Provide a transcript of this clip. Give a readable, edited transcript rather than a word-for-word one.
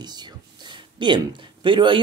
Bien, pero hay